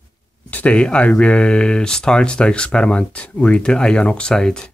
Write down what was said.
Today I will start the experiment with iron oxide.